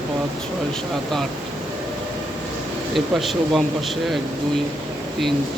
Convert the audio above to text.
5, 6, 7, 8। এ পাশে ও বাম পাশে 1, 2, 3।